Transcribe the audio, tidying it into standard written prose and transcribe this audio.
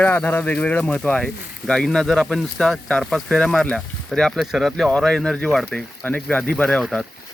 आधारावर वेगवेगळं महत्त्व आहे. गायींना जर आपण नुसत्या 4-5 फेऱ्या मारल्या तरी आपल्या शरीरातली ऑरा एनर्जी वाढते, अनेक व्याधी बऱ्या होतात.